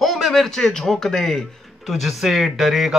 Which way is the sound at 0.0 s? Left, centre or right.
Centre.